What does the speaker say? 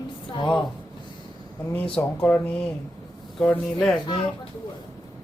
อ๋อ มันมีสองกรณี กรณีแรกนี้ ประตูเหรอ